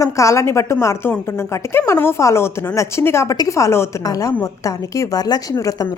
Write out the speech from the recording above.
మనం కాలాన్ని బట్టి మారుతూ ఉంటున్నాం కాబట్టి మనము ఫాలో అవుతున్నాం, నచ్చింది కాబట్టి ఫాలో అవుతున్నాం. అలా మొత్తానికి వరలక్ష్మి వ్రతం.